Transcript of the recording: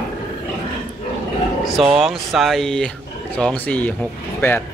2 4 2 4 6 8